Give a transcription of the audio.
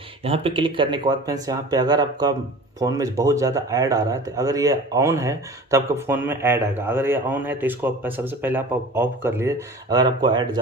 यहाँ पे क्लिक करने के बाद फ्रेंड्स यहाँ पे अगर आपका फ़ोन में बहुत ज़्यादा ऐड आ रहा है तो अगर ये ऑन है तो आपके फ़ोन में ऐड आएगा। अगर ये ऑन है तो इसको आप सबसे पहले आप ऑफ कर लीजिए अगर आपको ऐड।